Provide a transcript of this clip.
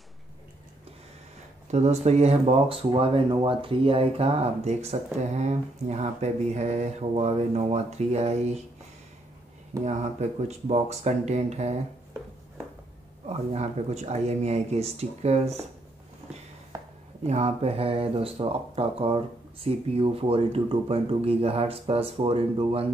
तो दोस्तों ये है box Huawei Nova 3i का, आप देख सकते हैं। यहाँ पे भी है Huawei Nova 3i, यहाँ पे कुछ बॉक्स कंटेंट है और यहाँ पे कुछ IMEI के स्टिकर्स। यहाँ पे है दोस्तों octa core CPU 4 into 2.2 GHz plus 4 into 1।